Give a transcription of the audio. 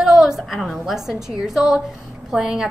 Little, I don't know, less than 2 years old, playing at